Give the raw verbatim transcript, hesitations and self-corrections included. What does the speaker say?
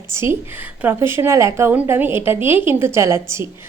Professional account আমি এটা দিয়েই কিন্তু চালাচ্ছি।